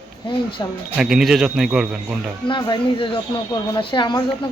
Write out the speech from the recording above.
হ্যাঁ, ইনশাল্লাহ। নাকি নিজের যত্নই করবেন, কোনটা? না ভাই, নিজের যত্ন করবো না, সে আমার যত্ন।